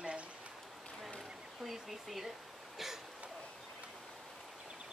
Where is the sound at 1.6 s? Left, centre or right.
Centre.